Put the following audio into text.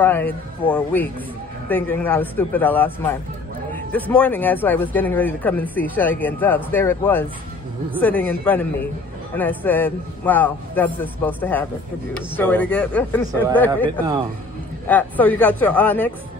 Cried for weeks, thinking I was stupid, I lost mine. This morning, as I was getting ready to come and see Shaggy and Dubs, there it was, sitting in front of me. And I said, wow, Dubs is supposed to have it. Could you show it again? So I have it now. So you got your onyx.